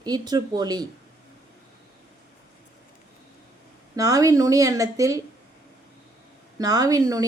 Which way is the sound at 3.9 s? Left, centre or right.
Centre.